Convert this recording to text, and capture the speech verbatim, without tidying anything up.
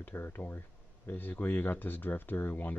Territory. Basically, you got this drifter who wanders.